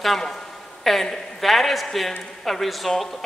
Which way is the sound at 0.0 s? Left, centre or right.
Centre.